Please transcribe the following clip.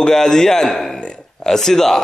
Bogaadiyaan sida.